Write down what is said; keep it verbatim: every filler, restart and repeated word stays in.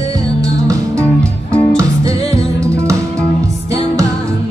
Now, just stand, stand by.